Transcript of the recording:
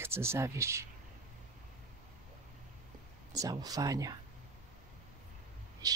Chcę zawieść zaufania.